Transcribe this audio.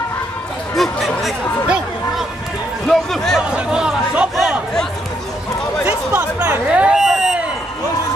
Só bola, só bola. Sem espaço pra ele.